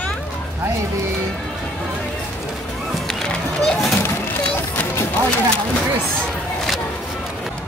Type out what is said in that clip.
Hi, Abby. Oh yeah, I'm Chris.